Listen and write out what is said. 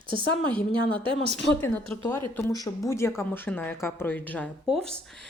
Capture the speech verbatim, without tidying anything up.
Це сама гівняна тема спати на тротуарі, тому що будь-яка машина, яка проїжджає повз,